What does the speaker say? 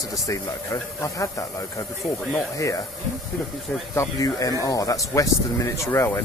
The steam loco. I've had that loco before, but not here. If you look, it says WMR, that's Western Miniature Railway.